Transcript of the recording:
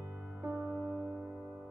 (no speech)